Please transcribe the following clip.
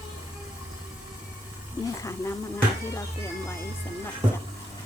นี่ค่ะน้ำมะนาวที่เราเตรียมไว้สำหรับจะ